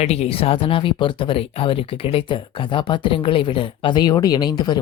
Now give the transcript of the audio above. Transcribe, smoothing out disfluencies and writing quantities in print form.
நடிகை சாதனாவை பொறுத்தவரை அவருக்கு கிடைத்த கதாபாத்திரங்களை விட கதையோடு இணைந்து வரும்.